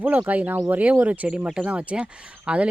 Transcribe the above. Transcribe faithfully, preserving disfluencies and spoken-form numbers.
இவ்வளோ காய் நான் ஒரே ஒரு செடி மட்டும் தான் வச்சேன். அதில்.